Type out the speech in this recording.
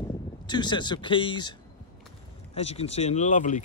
Two sets of keys, as you can see, in lovely